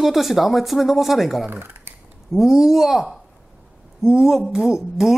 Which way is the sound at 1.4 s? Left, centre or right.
Right.